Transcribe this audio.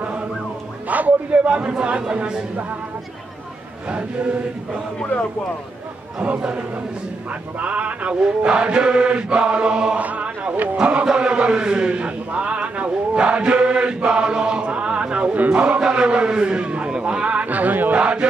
Ba bodile ba menoatsanyane batho bana ho. Bana ho. Batho bana ho. Bana ho. Bana ho.